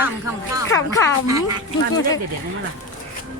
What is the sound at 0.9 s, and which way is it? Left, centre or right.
Music, centre.